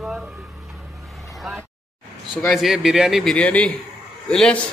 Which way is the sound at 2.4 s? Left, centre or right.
Centre.